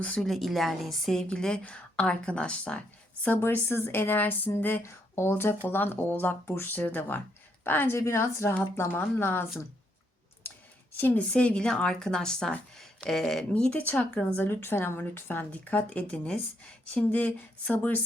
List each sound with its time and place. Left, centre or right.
0.2 s a woman's voice: centre; by 2.8 s left
3.2 s a woman's voice: left
4.8 s speech: left
5.3 s a woman's voice: left
7.9 s a woman's voice: left
8.9 s a woman's voice: left
10.9 s a woman's voice: left
11.2 s a woman's voice: left; by 13.4 s centre
13.5 s a sound: centre
13.8 s a sound: left
14.1 s a sound: centre
14.4 s a woman's voice: left; by 16.4 s centre
16.8 s a sound: left